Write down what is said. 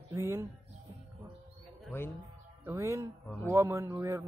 When When Women Were.